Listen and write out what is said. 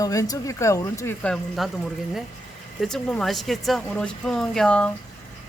왼쪽일까요? 오른쪽일까요? 뭐 나도 모르겠네. 대충 보면 아시겠죠? 오로지 풍경.